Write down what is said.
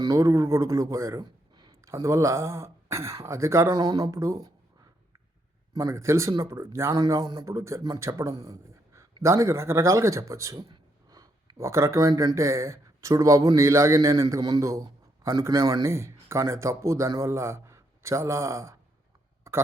నూరుగురు కొడుకులు పోయారు. అందువల్ల అధికారంలో ఉన్నప్పుడు, మనకు తెలుసున్నప్పుడు, జ్ఞానంగా ఉన్నప్పుడు మనం చెప్పడం, దానికి రకరకాలుగా చెప్పచ్చు. ఒక రకం ఏంటంటే, చూడు బాబు, నీలాగే నేను ఇంతకుముందు అనుకునేవాడిని, కానీ తప్పు, దానివల్ల చాలా.